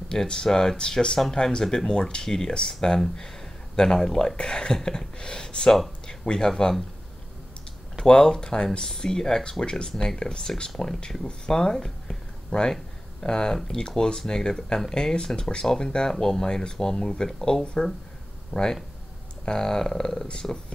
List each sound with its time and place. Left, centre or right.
0.1 s speech: centre
8.0 s speech: centre
11.8 s a sound: centre
12.7 s speech: centre